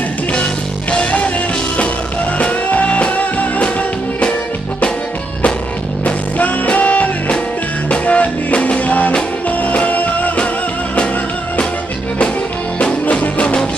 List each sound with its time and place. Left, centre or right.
0.9 s music: left
2.3 s music: left
6.0 s music: left
13.0 s music: left